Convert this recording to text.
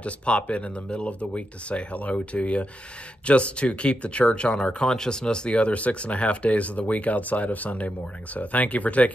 Just pop in the middle of the week to say hello to you, just to keep the church on our consciousness the other 6.5 days of the week outside of Sunday morning. So thank you for taking